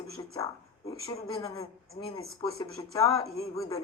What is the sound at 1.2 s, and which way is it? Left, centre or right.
Speech, centre.